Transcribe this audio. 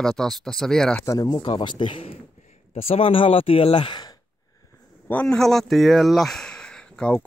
Taas tässä vierähtänyt mukavasti. Tässä vanhalla tiellä. Vanhalla tiellä.